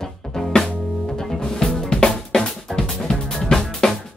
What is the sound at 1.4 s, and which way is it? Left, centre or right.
Drum, left.